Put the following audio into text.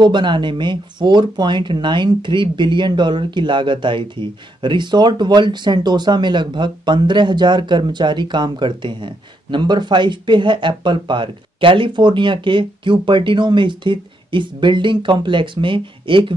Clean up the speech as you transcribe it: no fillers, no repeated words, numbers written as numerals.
को बनाने में 4.93 बिलियन डॉलर की लागत आई थी। रिसोर्ट वर्ल्ड सेंटोसा में लगभग 15,000 कर्मचारी काम करते हैं। नंबर 5 पे है एप्पल पार्क। कैलिफोर्निया के क्यूपर्टिनो में स्थित इस बिल्डिंग कॉम्प्लेक्स में एक